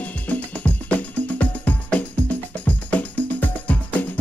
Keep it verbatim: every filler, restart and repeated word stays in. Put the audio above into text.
(no speech)